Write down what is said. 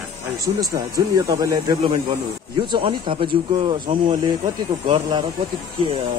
हजुर, सुन्नुहोस् न, जुन यो तपाईँले डेभलपमेन्ट गर्नु, यो चाहिँ अनित थापाज्यूको समूहले कतिको गर्ला र कतिको के?